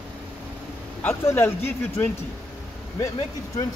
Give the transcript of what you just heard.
Actually, I'll give you 20. Make it 20.